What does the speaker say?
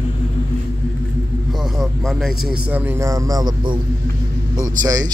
My 1979 Malibu Boutte.